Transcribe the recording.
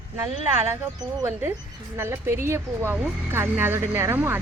நல்ல அழகாக பூ வந்து நல்ல பெரிய பூவாகவும் அதோட நிறமும்.